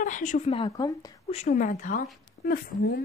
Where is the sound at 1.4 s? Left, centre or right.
Left.